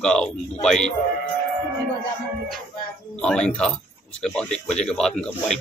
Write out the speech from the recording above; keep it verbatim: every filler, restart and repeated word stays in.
का mobile online था। उसके बाद एक बजे के बाद उनका मोबाइल।